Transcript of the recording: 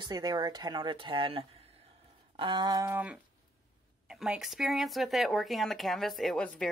They were a 10 out of 10. My experience with it, working on the canvas, it was very